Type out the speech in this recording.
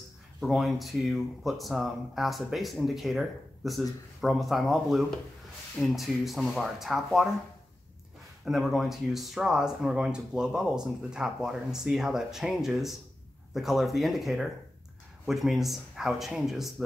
We're going to put some acid-base indicator, this is bromothymol blue, into some of our tap water. And then we're going to use straws and we're going to blow bubbles into the tap water and see how that changes the color of the indicator, which means how it changes